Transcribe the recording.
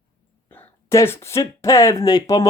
Też przy pewnej pomocy.